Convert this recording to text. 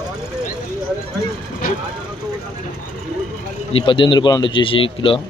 ఇది 18 రూపాయలు అంటే వచ్చేసి కిలో.